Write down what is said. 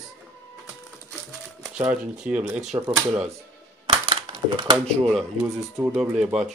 Charging cable, extra propellers. Your controller uses two AA batteries.